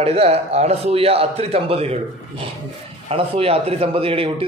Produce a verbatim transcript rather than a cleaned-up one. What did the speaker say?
ಮಾಡಿದ ಅನಸೂಯ ಅತ್ರಿ ದಂಪತಿಗಳು. ಅನಸೂಯ ಅತ್ರಿ ದಂಪತಿಗಳಿಗೆ ಹುಟ್ಟಿದ.